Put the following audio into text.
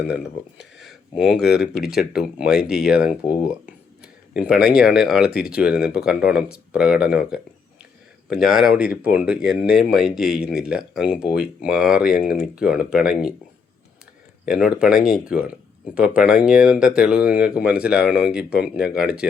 കണ്ടപ്പോൾ മോൻ കയറി പിടിച്ചിട്ടും മൈൻഡ് ചെയ്യാതെ അങ്ങ് പോവുക. ഇനി പിണങ്ങിയാണ് ആൾ തിരിച്ചു വരുന്നത്. ഇപ്പോൾ കണ്ടോണം പ്രകടനമൊക്കെ. അപ്പം ഞാനവിടെ ഇരിപ്പുണ്ട്, എന്നെയും മൈൻഡ് ചെയ്യുന്നില്ല, അങ്ങ് പോയി മാറി അങ്ങ് നിൽക്കുവാണ് പിണങ്ങി, എന്നോട് പിണങ്ങി നിൽക്കുവാണ്. ഇപ്പോൾ പിണങ്ങിയതിന്റെ തെളിവ് നിങ്ങൾക്ക് മനസ്സിലാകണമെങ്കിൽ ഇപ്പം ഞാൻ കാണിച്ചു.